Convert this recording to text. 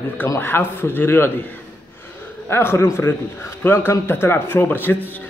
كمحفز رياضي. آخر يوم في الرجل، سواء كنت هتلعب super sets.